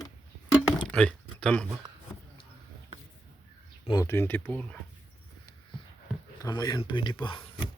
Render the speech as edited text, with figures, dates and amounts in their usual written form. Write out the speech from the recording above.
Ay, tama ba? Oh, 24. Tama yan, pwede pa.